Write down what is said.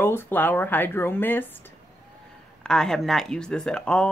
Roseflower Hydro Mist. I have not used this at all.